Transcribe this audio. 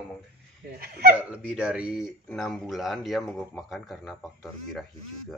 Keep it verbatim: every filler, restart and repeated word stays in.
Ngomong. Ya. Udah lebih dari enam bulan dia mogok makan karena faktor birahi juga.